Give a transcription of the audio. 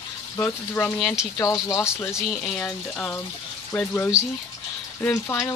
Both of the Romiantique dolls, Lost Lizzie and Red Rosie. And then finally,